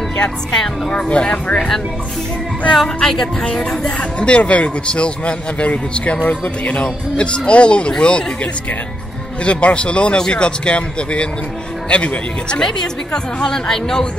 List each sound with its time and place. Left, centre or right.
0.6 s a woman's voice: centre
2.7 s a woman's voice: centre
9.4 s a woman's voice: left
12.6 s a woman's voice: centre